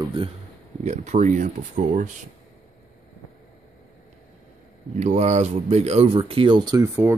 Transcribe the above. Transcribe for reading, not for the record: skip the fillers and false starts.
You got the preamp, of course. Utilized with big Overkill 2-4.